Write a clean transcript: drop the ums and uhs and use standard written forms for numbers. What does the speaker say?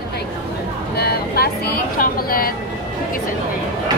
Like the classic chocolate cookies and cream.